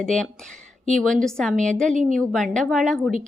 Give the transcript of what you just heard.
ಈ ಒಂದು ಸಮಯದಲ್ಲಿ ನೀವು ಬಂಡವಾಳ ಹೂಡಿಕೆ.